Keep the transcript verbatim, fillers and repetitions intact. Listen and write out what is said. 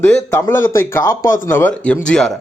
தமிழகத்தை காப்பாற்றினவர் எம்ஜிஆர்.